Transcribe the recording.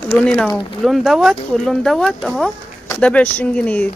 لونين اهو، اللون دوت واللون دوت اهو، ده ب20 جنيه.